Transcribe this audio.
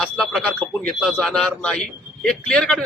असला प्रकार खपवून घेतला जाणार नाही. एक क्लिअर कट.